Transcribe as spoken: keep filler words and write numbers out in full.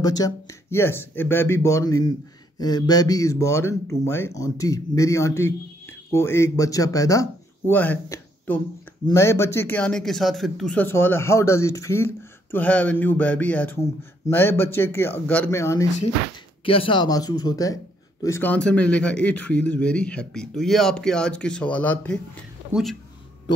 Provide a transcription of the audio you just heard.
बच्चा? Yes, a baby born in baby is born to my aunty। मेरी aunty को एक बच्चा पैदा हुआ है। तो नए बच्चे के आने के साथ फिर दूसरा सवाल है, How does it feel to have a new baby at home? नए बच्चे के घर में आने से कैसा महसूस होता है? तो इसका आंसर मैंने लिखा, It feels very happy। तो ये आपके आज के सवालात थे कुछ।